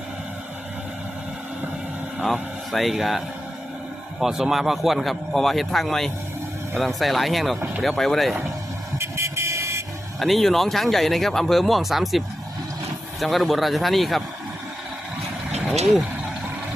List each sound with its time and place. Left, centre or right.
2.2 s speech: centre
9.0 s vehicle: right
10.2 s speech: centre